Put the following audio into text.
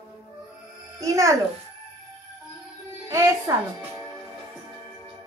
Inhalo. Exhalo.